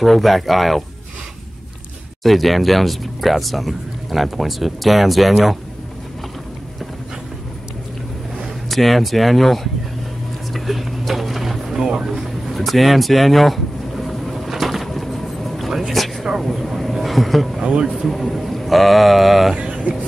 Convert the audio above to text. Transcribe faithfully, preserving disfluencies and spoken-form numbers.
Throwback aisle. Say damn, Daniel, just grab something. And I point to it. Damn, Daniel. Damn, Daniel. Damn, Daniel. Why did you Star Wars one? I like super. Uh.